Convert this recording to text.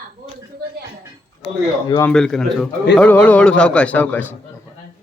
ह्यो आंबेलकरांचो. हळू हळू हळू, सावकाश सावकाश.